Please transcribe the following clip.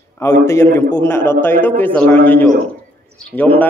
ឲ្យទានចំពោះអ្នកដទៃទៅគេស្រឡាញ់ញោម។ ញោម។